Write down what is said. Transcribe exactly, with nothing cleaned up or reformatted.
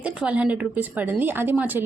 Twelve hundred rupees పడింది. అది మా చెల్లి.